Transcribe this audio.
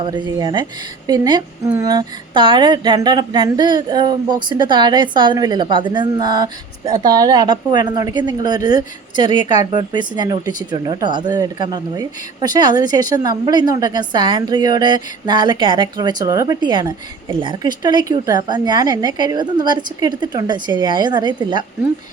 Cover ചെയ്യാണ്. പിന്നെ താഴെ രണ്ട് ബോക്സിന്റെ താഴെ സാധനമില്ലല്ലോ, അപ്പോൾ അതിന് താഴെ അടപ്പ് വേണമെന്നുണ്ടെങ്കിൽ നിങ്ങളൊരു ചെറിയ കാർഡ്ബോർഡ് പീസ് ഞാൻ ഒട്ടിച്ചിട്ടുണ്ട് കേട്ടോ. അത് എടുക്കാൻ മറന്നുപോയി. പക്ഷേ അതിനുശേഷം നമ്മളിന്ന് ഉണ്ടാക്കാൻ സാൻഡ്രിയോയുടെ 4 ക്യാരക്ടർ വെച്ചുള്ള പെട്ടിയാണ്. എല്ലാവർക്കും ഇഷ്ടമുള്ള ക്യൂട്ട്. അപ്പം ഞാൻ എന്നെ കഴിവതൊന്ന് വരച്ചൊക്കെ എടുത്തിട്ടുണ്ട്. ശരിയായോന്നറിയത്തില്ല.